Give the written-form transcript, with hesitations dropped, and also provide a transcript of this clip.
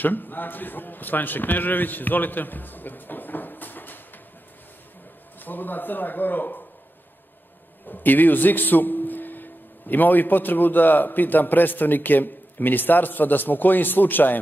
Poslaniče Knežević, izvolite. Slobodna Crna Goro i vi u ZIKS-u. Imao bih potrebu da pitam predstavnike ministarstva da smo kojim slučajem